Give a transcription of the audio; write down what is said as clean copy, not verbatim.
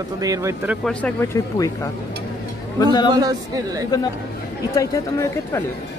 Tudod érve, hogy Törökország vagy, hogy pulyka. Gondolom, Valószínűleg. Itathatom őket velük?